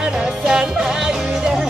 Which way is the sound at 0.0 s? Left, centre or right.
Centre.